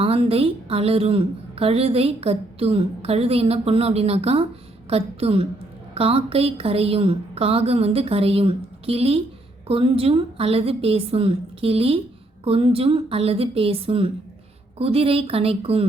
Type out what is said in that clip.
ஆந்தை அலறும். கழுதை கத்தும். கழுதை என்ன பண்ணும் அப்படின்னாக்கா கத்தும். காக்கை கரையும். காகம் வந்து கரையும். கிளி கொஞ்சும் அல்லது பேசும். கிளி கொஞ்சும் அல்லது பேசும். குதிரை கனைக்கும்.